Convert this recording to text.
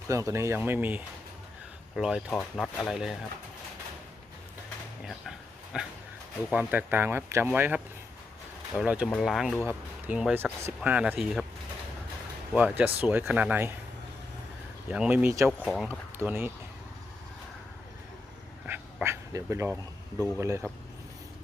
เครื่องตัวนี้ยังไม่มี รอยถอดน็อตอะไรเลยนะครับ นี่ฮะ อ่ะดูความแตกต่างครับจำไว้ครับ เดี๋ยวเราจะมาล้างดูครับ ทิ้งไว้สัก 15 นาทีครับ ว่าจะสวยขนาดไหน ยังไม่มีเจ้าของครับตัวนี้ อ่ะไปเดี๋ยวไปลองดูกันเลยครับ